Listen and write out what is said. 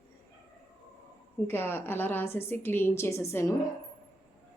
ఇంకా అలా రాసేసి క్లీన్ చేసేసాను.